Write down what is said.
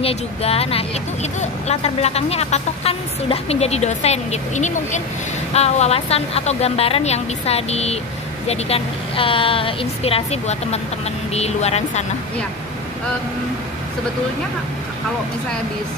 Juga. Nah, itu latar belakangnya apa? Toh kan sudah menjadi dosen gitu. Ini mungkin wawasan atau gambaran yang bisa dijadikan inspirasi buat teman-teman di luaran sana. Iya, sebetulnya kalau misalnya.